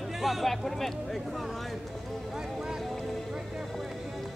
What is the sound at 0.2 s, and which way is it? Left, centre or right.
Speech, centre.